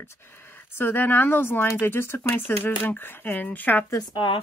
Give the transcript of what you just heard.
So then on those lines, I just took my scissors and chopped this off.